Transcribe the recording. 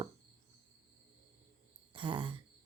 ค่ะ